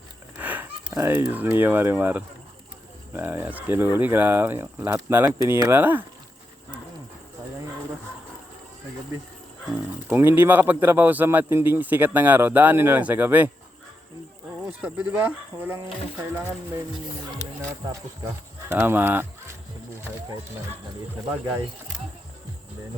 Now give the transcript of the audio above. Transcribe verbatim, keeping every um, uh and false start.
Ay, Diyos mio, Marimar. Grabe, Askiluli, grabe. Lahat na lang tinira na. Sayang yung oras sa gabi. Hmm. Kung hindi makapagtrabaho sa matinding sikat ng araw, daanin na lang sa gabi. Oo, sabi di ba? Walang kailangan may, may natapos ka Tama. sa buhay kahit na maliit na bagay. And then,